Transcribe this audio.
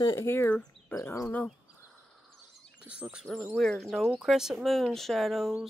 Here, but I don't know. It just looks really weird. No crescent moon shadows.